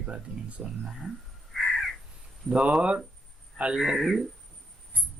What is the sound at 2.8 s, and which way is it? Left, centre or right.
Speech, right.